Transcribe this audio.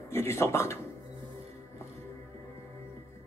Il y a du sang partout.